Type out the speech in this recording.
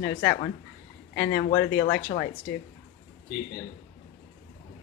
Knows that one. And then what do the electrolytes do? Keep in.